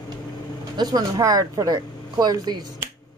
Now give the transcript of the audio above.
This one's hard for to close these.